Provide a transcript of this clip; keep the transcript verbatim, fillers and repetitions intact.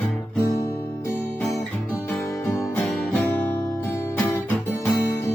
(no speech)